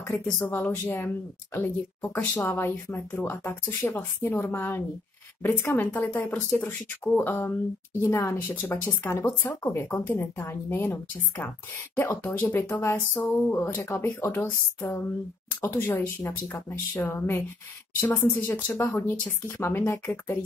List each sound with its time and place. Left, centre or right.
0.2 s speech: left
8.4 s speech: left